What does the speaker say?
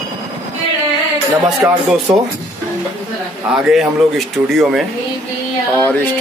नमस्कार दोस्तों, आ गए हम लोग स्टूडियो में और।